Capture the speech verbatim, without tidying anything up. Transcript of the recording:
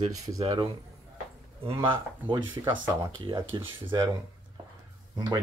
Eles fizeram uma modificação aqui. Aqui eles fizeram um banheiro.